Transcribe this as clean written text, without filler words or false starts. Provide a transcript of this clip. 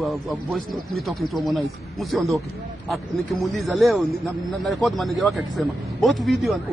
a voice note me talking to Harmonize. Msiondoke. Nikimuuliza leo na record manager wake akisema both video and